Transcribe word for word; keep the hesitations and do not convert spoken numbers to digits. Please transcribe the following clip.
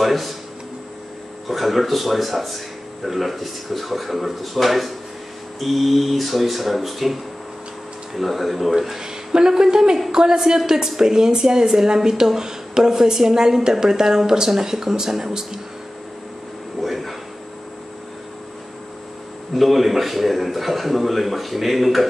Suárez, Jorge Alberto Suárez Arce, pero el artístico es Jorge Alberto Suárez, y soy San Agustín en la radionovela. Bueno, cuéntame, ¿cuál ha sido tu experiencia desde el ámbito profesional interpretar a un personaje como San Agustín? Bueno, no me lo imaginé de entrada, no me lo imaginé, nunca.